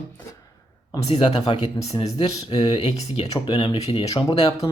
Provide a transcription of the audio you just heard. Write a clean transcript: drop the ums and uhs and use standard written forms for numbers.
Ama siz zaten fark etmişsinizdir. Eksi G çok da önemli bir şey değil. Şu an burada yaptığım